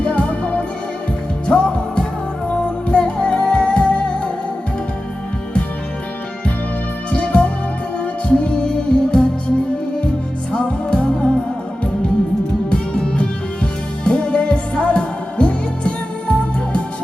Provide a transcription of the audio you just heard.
보니 정들었네. 지금까지 같이 사랑하던 그대 사랑 잊지 못할.